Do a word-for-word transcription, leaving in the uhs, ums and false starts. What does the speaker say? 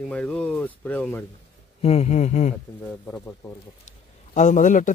ಮಾಡಿದ್ವು, ಸ್ಪ್ರೇ ಒಂದು ಮಾಡಿದ್ವಿ. ಹ್ಞೂ ಹ್ಞೂ ಹ್ಞೂ ಅತ್ತಿಂದ ಬರೋಬ್ಬರ ಕವರ್. ಅದು ಮೊದಲು.